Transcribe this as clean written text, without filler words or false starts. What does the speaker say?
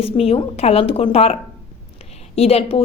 ரிஸ்மியும் கலந்து கொண்டார். இதன்போது.